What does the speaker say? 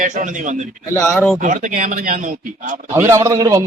ശേഷമാണ് നീ വന്നിരിക്കുന്നത്. അല്ല, ആ റോട്ട്. അവിടുത്തെ ക്യാമറ ഞാൻ നോക്കി. അവരവിടെ നിന്ന് ഇങ്ങോട്ട് വന്നു.